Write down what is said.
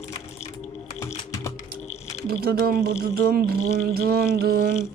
Bududum bududum bun dun dun.